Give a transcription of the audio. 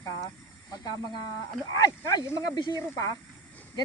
Pagka mga ano, ay, yung mga bisiro pa.